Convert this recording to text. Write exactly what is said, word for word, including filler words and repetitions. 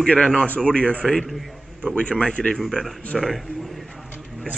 Get our nice audio feed, but we can make it even better. So.